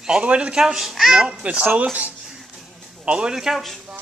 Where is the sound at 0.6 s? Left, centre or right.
Centre.